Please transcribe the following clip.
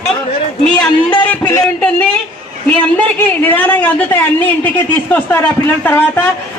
మీ అందరి పిల్లలు ఉంటుంది, మీ అందరికీ నిదానంగా అందుతాయి, అన్ని ఇంటికి తీసుకొస్తారు ఆ పిల్లల తర్వాత.